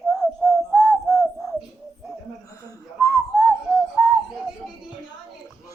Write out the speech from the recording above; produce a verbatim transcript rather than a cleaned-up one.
Edemedim efendim ya. Dediğin yani.